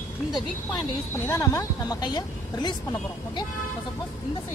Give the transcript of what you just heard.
இந்த week point use பண்ணி தான் நம்ம கையை ரிலீஸ் பண்ண போகிறோம். Okay, so suppose இந்த சைடு.